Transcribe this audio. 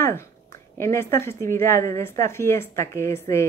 En esta festividad, de esta fiesta que es de